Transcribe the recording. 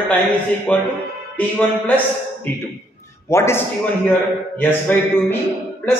Time is equal to T1 plus T2. What is T1 here? S by 2V plus